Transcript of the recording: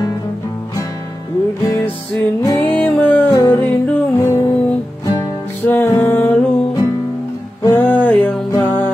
Ku di sini merindumu selalu, bayang.